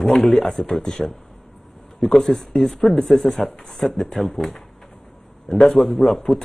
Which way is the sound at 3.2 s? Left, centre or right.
Centre.